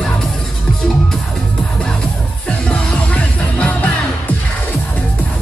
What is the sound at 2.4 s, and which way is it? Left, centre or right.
Music, centre.